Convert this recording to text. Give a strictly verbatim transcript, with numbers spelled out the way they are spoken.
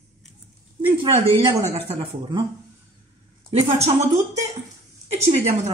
Dentro la teglia con la carta da forno. Le facciamo tutte e ci vediamo tra